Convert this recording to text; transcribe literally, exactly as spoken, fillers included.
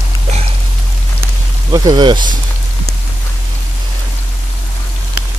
Look at this.